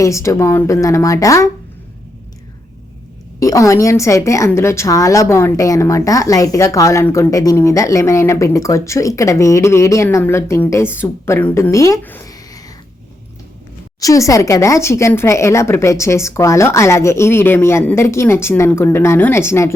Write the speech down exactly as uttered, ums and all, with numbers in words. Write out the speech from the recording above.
Taste బాగుంటుందన్నమాట. ఈ onions అయితే అందులో చాలా బాగుంటాయి అన్నమాట. లైట్గా కావాలనుకుంటే దీని మీద లెమన్ అయినా పిండుకోవచ్చు. ఇక్కడ వేడి వేడి అన్నంలో తింటే సూపర్ ఉంటుంది. చూసారు కదా చికెన్ ఫ్రై ఎలా ప్రిపేర్ చేసుకోవాలో. అలాగే ఈ వీడియో మీ అందరికీ నచ్చింది అనుకుంటున్నాను. నచ్చినట్లు.